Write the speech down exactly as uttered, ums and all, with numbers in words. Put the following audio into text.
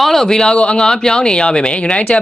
လို့ဗီလာကိုအငှားပြောင်းနေရပေမဲ့ United